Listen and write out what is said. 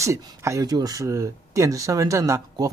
还有就是电子身份证呢，国。